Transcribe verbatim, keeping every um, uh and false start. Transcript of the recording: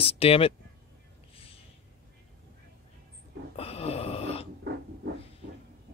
Damn it. Uh.